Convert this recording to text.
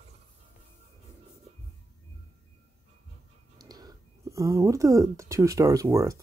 What are the 2 stars worth?